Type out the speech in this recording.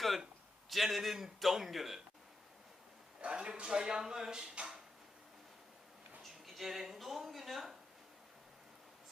Ceren'in doğum günü. Anne, bu çay yanmış. Çünkü Ceren'in doğum günü.